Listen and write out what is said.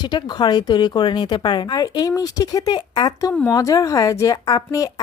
মিষ্টিটা ঘরেই তৈরি করে নিতে পারেন। আর এই মিষ্টি খেতে এত মজার হয় যে আপনি